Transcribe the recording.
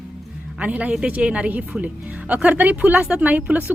आणि ह्याला हे त्याची येणारी ही फुले. खरं तर ही फुलं असतात ना, ही फुलं.